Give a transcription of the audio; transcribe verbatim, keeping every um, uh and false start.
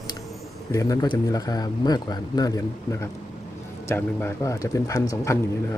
เหรียญนั้นก็จะมีราคามากกว่าหน้าเหรียญนะครับ จาก หนึ่ง บาทก็อาจจะเป็นพันสองพันอย่างนี้นะครับ